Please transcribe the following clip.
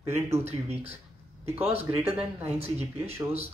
within 2-3 weeks, because greater than 9 CGPA shows